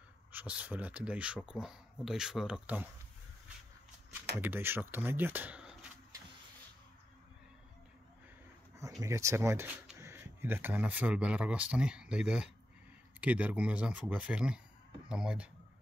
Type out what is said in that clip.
És az föl lett ide is rakva. Oda is fölraktam. Meg ide is raktam egyet. Hát még egyszer majd ide kellene föl beleragasztani, de ide kédergumi az nem fog beférni. Na majd.